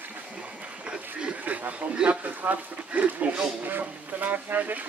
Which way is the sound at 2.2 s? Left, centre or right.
Right.